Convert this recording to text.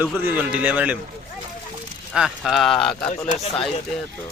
উপরে দিয়ে দেবেন, ডিলে মারিলাম। আহা, কাতলের সাইজ তো।